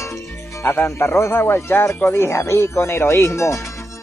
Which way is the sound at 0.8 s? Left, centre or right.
Left.